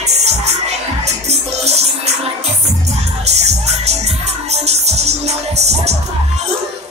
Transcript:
And all the people looking at like it's a problem. Money, so you know that shit a problem.